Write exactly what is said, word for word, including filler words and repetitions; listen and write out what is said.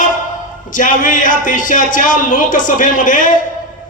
ज्यावेळी या देशाच्या लोकसभेमध्ये.